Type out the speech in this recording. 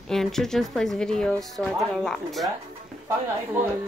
And children's plays videos, so I did a lot.